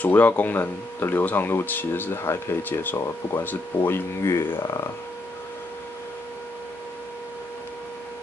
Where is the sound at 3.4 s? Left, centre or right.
Left.